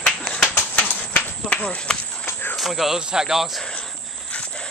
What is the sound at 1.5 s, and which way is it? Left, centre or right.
Speech, left.